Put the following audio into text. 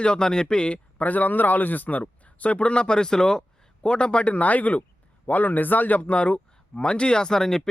చెబుతున్నారని చెప్పి ప్రజలందరూ ఆలోచిస్తున్నారు. సో ఇప్పుడున్న పరిస్థితిలో కూటమి పార్టీ నాయకులు వాళ్ళు నిజాలు చెప్తున్నారు, మంచి చేస్తున్నారని చెప్పి.